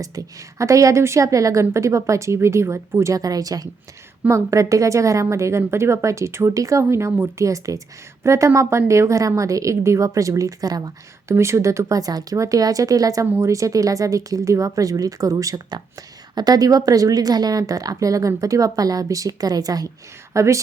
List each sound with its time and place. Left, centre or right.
0.0 s a woman's voice: right
4.3 s a woman's voice: right
6.8 s a woman's voice: right
11.3 s a woman's voice: right
20.3 s a woman's voice: right